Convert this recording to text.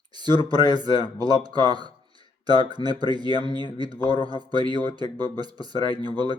Сюрпризи в лапках, так, неприємні від ворога в період, якби безпосередньо.